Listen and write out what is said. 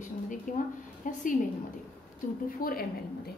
किंवा ह्या सिमेनमध्ये 2 to 4 mlमध्ये.